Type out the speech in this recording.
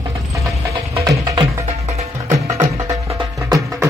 (no speech)